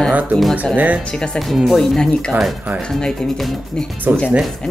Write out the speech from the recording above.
なって思うんですよね。今から茅ヶ崎っぽい何か考えてみてもね、そうですね。いいんじゃないですかね。